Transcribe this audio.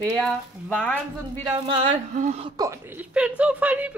Der Wahnsinn wieder mal. Oh Gott, ich bin so verliebt.